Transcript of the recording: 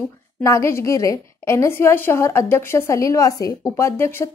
नागेश गिरे, NSUI शहर अध्यक्ष सलील वासे, उपाध्यक्ष.